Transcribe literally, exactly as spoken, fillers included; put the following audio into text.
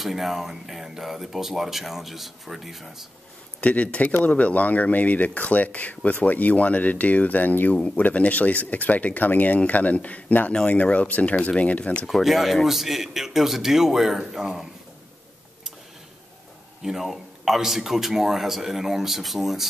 Now, and, and uh, they pose a lot of challenges for a defense. Did it take a little bit longer maybe to click with what you wanted to do than you would have initially expected coming in, kind of not knowing the ropes in terms of being a defensive coordinator? Yeah, it was it, it was a deal where, um, you know, obviously Coach Mora has an enormous influence.